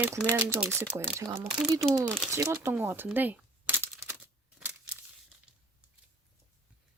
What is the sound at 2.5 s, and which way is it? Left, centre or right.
Speech, right.